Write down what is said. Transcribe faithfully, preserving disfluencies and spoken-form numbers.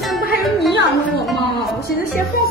现在不还有你养着我吗？我寻思先放。